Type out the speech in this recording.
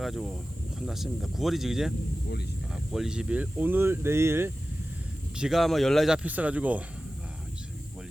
가지고 혼났습니다. 9월이지, 그제? 9월 20일. 아, 9월 20일. 오늘 내일 비가 아마 연락이 잡혔어 가지고 9월.